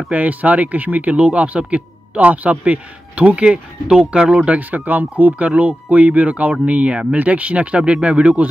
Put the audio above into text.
पे आए, सारे कश्मीर के लोग आप सब पे थूके तो कर लो ड्रग्स का काम, खूब कर लो, कोई भी रुकावट नहीं है। मिलते हैं किसी नेक्स्ट अपडेट में। वीडियो को।